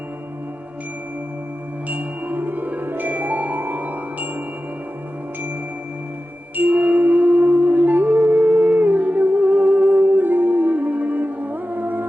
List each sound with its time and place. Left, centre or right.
1.9 s music: right
6.6 s music: right